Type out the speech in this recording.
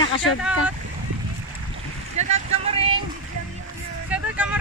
Nakashort ka. Shout out Kamuring. Shout out.